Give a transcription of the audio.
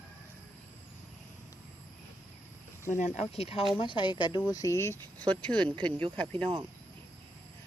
มื้อนั้นเอาขี้เถ้ามาใส่ก็ดูสีสดชื่นขึ้นอยู่ค่ะพี่น้อง